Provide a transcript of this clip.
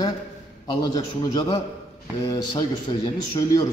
Alınacak sonuca da saygı göstereceğimizi söylüyoruz.